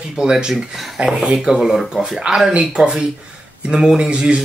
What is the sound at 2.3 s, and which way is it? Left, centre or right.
Speech, right.